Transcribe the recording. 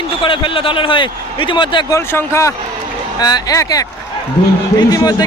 কিন্তু করে ফেললো দলের হয়ে। ইতিমধ্যে গোল সংখ্যা 1-1। ইতিমধ্যে।